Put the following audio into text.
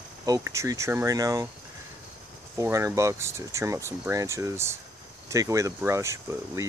Oak tree trim right now, 400 bucks to trim up some branches, take away the brush, but leave.